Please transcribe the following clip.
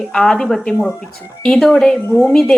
ആധിപത്യം ഉറപ്പിച്ചു. ഇതോടെ ഭൂമി.